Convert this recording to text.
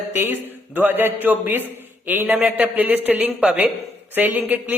2023-2024 এই নামে একটা প্লেলিস্টে লিঙ্ক পাবে, সেই লিঙ্কে ক্লিক।